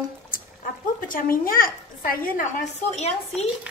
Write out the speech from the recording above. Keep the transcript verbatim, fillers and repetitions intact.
Apa pecah minyak, saya nak masuk yang si.